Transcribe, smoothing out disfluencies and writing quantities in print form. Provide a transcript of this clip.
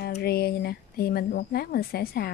Rìa vậy nè, thì mình một lát mình sẽ xào.